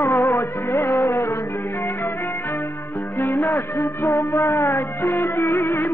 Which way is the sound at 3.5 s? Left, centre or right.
Left.